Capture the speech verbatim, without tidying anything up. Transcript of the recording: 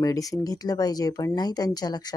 Medicine घेतलं पाहिजे, पण नाही त्यांच्या लक्षात.